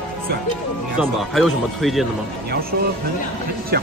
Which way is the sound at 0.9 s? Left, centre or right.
Centre.